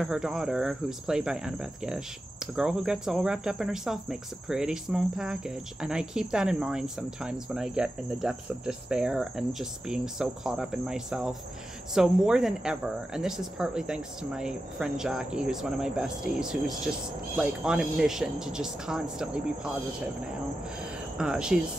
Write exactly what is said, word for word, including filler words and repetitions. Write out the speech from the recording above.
Her daughter, who's played by Annabeth Gish, a girl who gets all wrapped up in herself makes a pretty small package. And I keep that in mind sometimes when I get in the depths of despair and just being so caught up in myself. So more than ever, and this is partly thanks to my friend Jackie, who's one of my besties, who's just like on a mission to just constantly be positive now. Uh, she's